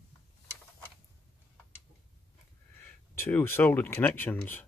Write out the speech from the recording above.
Two soldered connections.